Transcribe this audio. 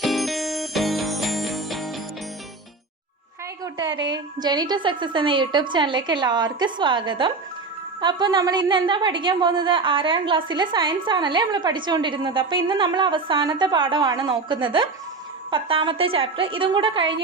Hi കൂട്ടുകാരെ, journey to success എന്ന YouTube ചാനലിലേക്ക് എല്ലാവർക്കും സ്വാഗതം. അപ്പോൾ നമ്മൾ ഇന്ന് എന്താ പഠിക്കാൻ പോകുന്നത്? ആറാം ക്ലാസ്സിലെ സയൻസ് ആണല്ലേ നമ്മൾ പഠിച്ചുകൊണ്ടിരുന്നത്. അപ്പോൾ ഇന്ന് നമ്മൾ അവസാനത്തെ പാഠമാണ് നോക്കുന്നത്, 10ാമത്തെ ചാപ്റ്റർ. ഇതും കൂടെ കഴിഞ്ഞ്.